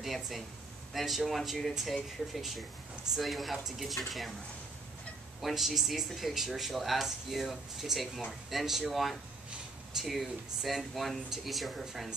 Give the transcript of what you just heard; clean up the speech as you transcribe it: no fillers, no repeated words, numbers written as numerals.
Dancing. Then she'll want you to take her picture, so you'll have to get your camera. When she sees the picture, she'll ask you to take more. Then she'll want to send one to each of her friends.